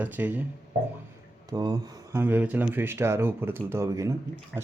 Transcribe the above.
যাচ্ছে এই যে। তো আমি ভেবেছিলাম ফ্রিজটা আরও উপরে তুলতে হবে কিনা।